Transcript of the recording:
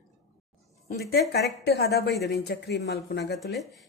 ಒಂದಿತ್ತೆ correct ಹದ ಬೈದಡು ಇಂಚ cream ಮಲ್ಪುನಾಗ ತುಲೆ.